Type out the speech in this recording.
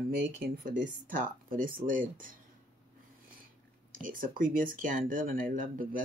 Making for this top, for this lid. It's a previous candle and I love the